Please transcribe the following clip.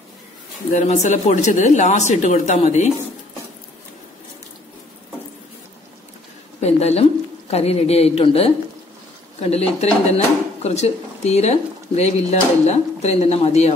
ഗരം മസാല പൊടിച്ചത് ലാസ്റ്റ് ഇട്ട് കൊടുത്താൽ മതി. അപ്പം എന്തായാലും കറി റെഡി ആയിട്ടുണ്ട്. കണ്ടില്ലേ, ഇത്രയും തന്നെ, കുറച്ച് തീരെ ഗ്രേവി ഇല്ലാതല്ല, ഇത്രയും തന്നെ മതിയാവും.